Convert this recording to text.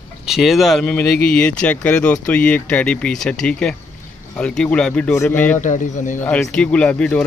6000 में मिलेगी। ये चेक करें दोस्तों, ये एक टैडी पीस है, ठीक है, हल्की गुलाबी डोरे में, टैडी बनेगा, हल्की गुलाबी डोरा।